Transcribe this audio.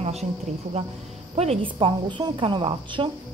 Una centrifuga. Poi le dispongo su un canovaccio.